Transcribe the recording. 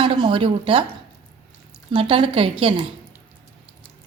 അങ്ങോട്ട് മോര് കൂട്ടുക, എന്നിട്ടങ്ങോട്ട് കഴിക്കുക തന്നെ.